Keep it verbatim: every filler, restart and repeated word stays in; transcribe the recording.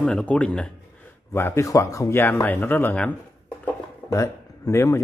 Này nó cố định này, và cái khoảng không gian này nó rất là ngắn. Đấy, nếu mà.